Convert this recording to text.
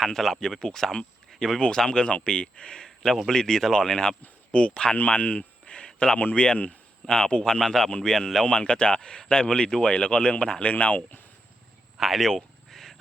พันธุ์สลับอย่าไปปลูกซ้ำอย่าไปปลูกซ้ำเกิน2 ปี แล้วผลผลิตดีตลอดเลยนะครับ ปลูกพันธุ์มัน สลับหมุนเวียนปลูกพันธุ์มันสลับหมุนเวียน แล้วมันก็จะได้ผลผลิตด้วย แล้วก็เรื่องปัญหาเรื่องเน่า หายเร็ว